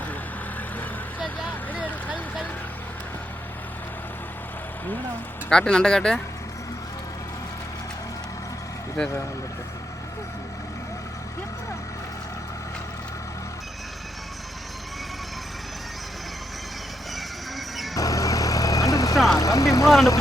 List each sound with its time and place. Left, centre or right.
1.5 s vehicle: centre
5.5 s speech: centre
17.9 s vehicle: left
19.1 s speech: centre
19.4 s speech: left